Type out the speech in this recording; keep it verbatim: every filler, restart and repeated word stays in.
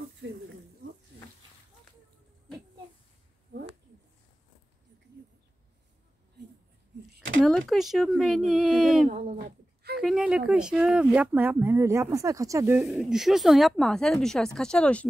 Aferin bebeğim, aferin. Bitti. Kınalı kuşum benim. Kınalı kuşum. Yapma yapma, hem öyle yapmasana, kaçar düşürsün, yapma. Sen de düşersin. Kaçar o şimdi.